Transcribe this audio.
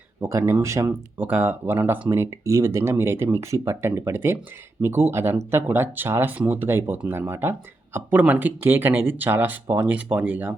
ఒక నిమిషం, ఒక 1.5 మినిట్ ఈ విధంగా మీరైతే మిక్సీ పట్టండి. పడితే మీకు అదంతా కూడా చాలా స్మూత్గా అయిపోతుంది అనమాట. అప్పుడు మనకి కేక్ అనేది చాలా స్పాంజీ స్పాంజీగా.